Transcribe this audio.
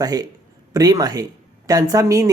आहे, प्रेम आहे. त्यांचा मी.